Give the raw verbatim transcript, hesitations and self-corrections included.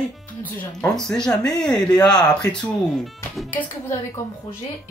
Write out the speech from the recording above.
On ne sait jamais. On ne sait jamais, Léa, après tout. Qu'est-ce que vous avez comme projet?